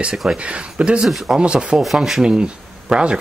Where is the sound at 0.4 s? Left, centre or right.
Centre.